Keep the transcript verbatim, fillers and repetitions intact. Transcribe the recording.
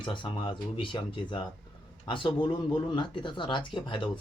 आमचा समाज, ओबीसी आमची जात, असं बोलून बोलून ना ते त्याचा राजकीय फायदा उचलतात.